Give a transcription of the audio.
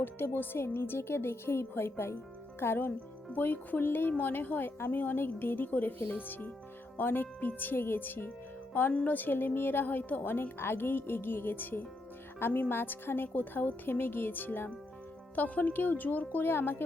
পড়তে বসে নিজেকে দেখেই ভয় পাই, কারণ বই খুললেই মনে হয় আমি অনেক দেরি করে ফেলেছি, অনেক পিছিয়ে গেছি। অন্য ছেলেমেয়েরা হয়তো অনেক আগেই এগিয়ে গেছে, আমি মাঝখানে কোথাও থেমে গিয়েছিলাম। তখন কেউ জোর করে আমাকে।